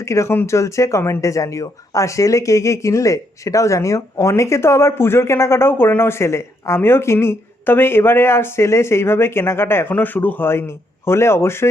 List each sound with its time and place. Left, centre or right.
0.0 s speech: left